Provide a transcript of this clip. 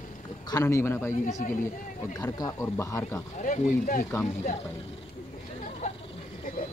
खाना नहीं बना पाएगी किसी के लिए, और घर का और बाहर का कोई भी काम नहीं कर पाएगी।